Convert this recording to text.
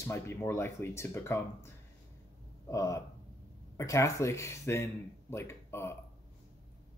Might be more likely to become a Catholic than like